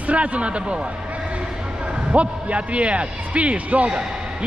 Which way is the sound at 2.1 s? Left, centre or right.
Right.